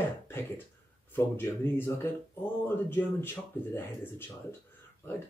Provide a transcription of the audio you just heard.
Packet from Germany, so I got all the German chocolate that I had as a child, right?